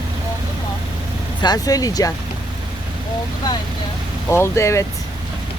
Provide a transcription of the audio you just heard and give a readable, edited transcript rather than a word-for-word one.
Oldu mu? Sen söyleyeceksin. Oldu bence. Oldu evet.